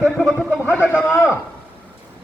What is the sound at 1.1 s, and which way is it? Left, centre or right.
Speech, right.